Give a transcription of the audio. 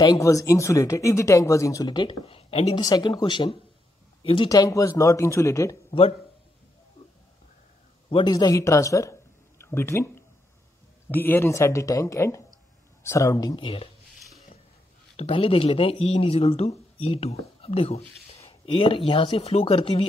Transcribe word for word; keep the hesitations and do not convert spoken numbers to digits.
Tank was insulated, if the tank was insulated, and in the second question, if the tank was not insulated, what what is the heat transfer between the air inside the tank and surrounding air. तो पहले देख लेते हैं E in is equal to E two. अब देखो, air यहाँ से flow करती हुई।